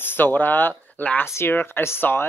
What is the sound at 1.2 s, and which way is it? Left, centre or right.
Speech, left.